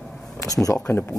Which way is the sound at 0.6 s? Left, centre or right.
Left.